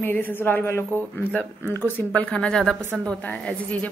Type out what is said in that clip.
मेरे ससुराल वालों को मतलब उनको सिंपल खाना ज़्यादा पसंद होता है, ऐसी चीज़ें।